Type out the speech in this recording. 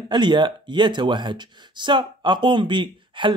الياء يتوهج. سأقوم بحل.